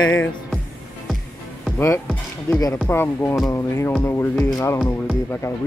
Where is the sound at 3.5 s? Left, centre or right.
Left.